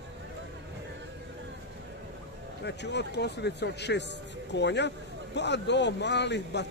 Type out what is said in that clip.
Znači od kosilice od 6 konja pa do malih.